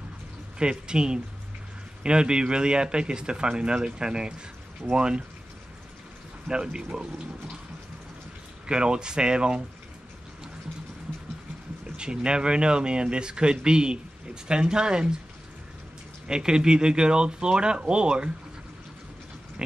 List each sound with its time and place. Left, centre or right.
0.6 s speech: right
6.4 s speech: right
8.6 s speech: right
12.0 s speech: right
16.3 s speech: centre